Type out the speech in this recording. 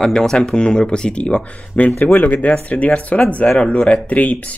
Abbiamo sempre un numero positivo, mentre quello che deve essere diverso da 0 allora è 3y.